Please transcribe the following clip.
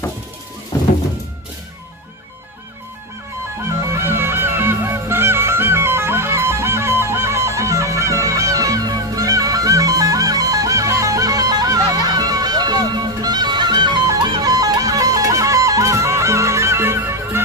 (no speech)